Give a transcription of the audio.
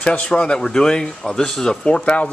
Test run that we're doing, this is a 4,000